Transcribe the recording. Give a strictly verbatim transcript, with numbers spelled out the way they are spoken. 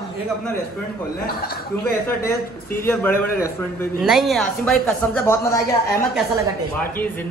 एक अपना रेस्टोरेंट खोलना है, क्योंकि ऐसा टेस्ट सीरियस बड़े बड़े रेस्टोरेंट पे भी नहीं है। आसिम भाई कसम से बहुत मजा आ गया। अहमद कैसा लगा टेस्ट? बाकी।